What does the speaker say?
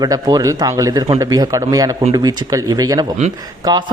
வருட போரில் தாங்கள் எதிர்கொண்ட மிக கடுமையான குண்டுவீச்சுக்கள் இவை எனவும் காசா.